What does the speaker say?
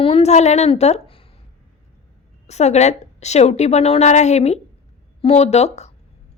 बनवून झाल्यानंतर सगळ्यात शेवटी बनवणार आहे मी मोदक.